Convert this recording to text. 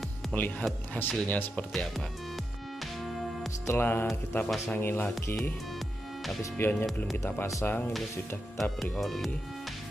melihat hasilnya seperti apa. Setelah kita pasangi lagi, tapi spionnya belum kita pasang, ini sudah kita beri oli.